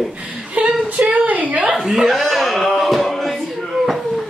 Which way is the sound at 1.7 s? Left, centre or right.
Centre.